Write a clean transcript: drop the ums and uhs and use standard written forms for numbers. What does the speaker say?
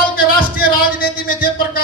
के राष्ट्रीय राजनीति में जे प्रकार।